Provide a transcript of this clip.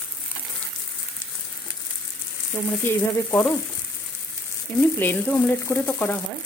তোমরা কি এইভাবে করো? এমনি প্লেন তো অমলেট করে তো করা হয়।